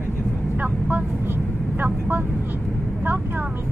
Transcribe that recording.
六本木、六本木、東京。